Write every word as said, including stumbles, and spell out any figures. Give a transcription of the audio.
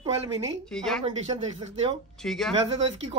Twelve mini, ठीक है, आप कंडीशन देख सकते हो। ठीक है। वैसे तो इसकी।